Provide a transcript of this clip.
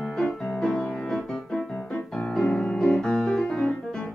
(no speech)